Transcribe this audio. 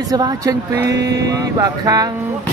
សេវាចេញពីបាទខាង។